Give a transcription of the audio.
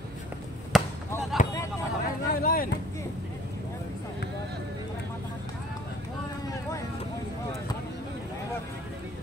Lain, lain, lain.